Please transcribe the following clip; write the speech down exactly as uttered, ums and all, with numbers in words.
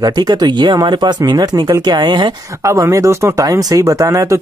ठीक है, तो ये हमारे पास मिनट निकल के आए हैं। अब हमें दोस्तों टाइम सही बताना है, तो।